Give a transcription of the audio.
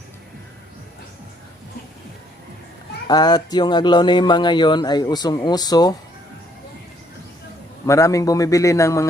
At yung aglaonema ngayon ay usong-uso. Maraming bumibili ng mga